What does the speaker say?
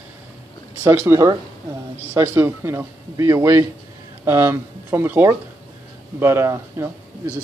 It sucks to be hurt. It sucks to be away from the court, but this is.